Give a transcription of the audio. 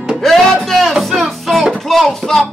Yeah, dancing so close, I